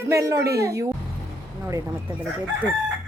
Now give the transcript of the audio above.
ಮೇಲೆ ನೋಡಿ, ಇವು ನೋಡಿ. ನಮ್ಮತ್ತೆ ಬೆಳಗ್ಗೆ ಎದ್ದು.